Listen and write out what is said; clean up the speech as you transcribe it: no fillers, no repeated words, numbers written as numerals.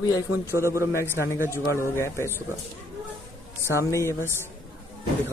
अभी iPhone 14 pro max लाने का जुगाड़ हो गया है पैसों का, सामने ही है बस। दिखा।